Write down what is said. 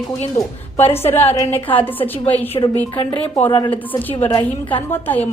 ಎಂದು ಪರಿಸರ ಅರಣ್ಯ ಖಾತೆ ಸಚಿವ ಈಶ್ವರ ಬಿ ಖಂಡ್ರೆ, ಪೌರಾಡಳಿತ ಸಚಿವ ರಹೀಂ ಖಾನ್ ಒತ್ತಾಯ.